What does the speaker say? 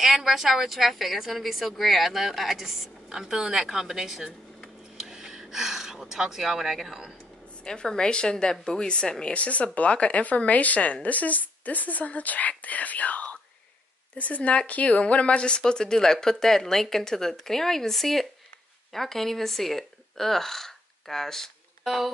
And rush hour traffic. That's gonna be so great. I'm feeling that combination. I will talk to y'all when I get home. Information that Booie sent me. It's just a block of information. This is unattractive, y'all. This is not cute. And what am I just supposed to do? Like put that link into the, can y'all even see it? Y'all can't even see it. Ugh, gosh. So